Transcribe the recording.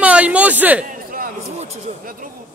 I može!